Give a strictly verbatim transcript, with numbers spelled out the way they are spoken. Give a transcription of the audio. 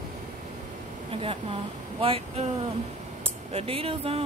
I got my white um Adidas on.